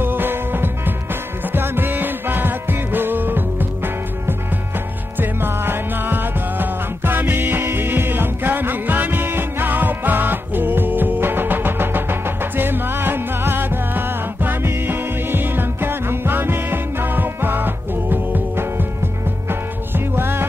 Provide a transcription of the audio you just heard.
He's coming back home. Tell my mother, I'm coming, I'm coming, I'm coming now back home. Tell my mother, I'm coming, I'm coming, I'm coming now back home. She was.